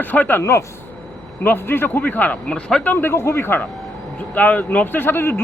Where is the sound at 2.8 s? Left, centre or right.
Left.